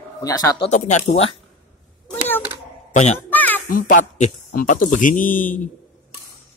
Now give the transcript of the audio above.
Punya satu atau punya dua? Banyak. Empat. Empat tuh begini.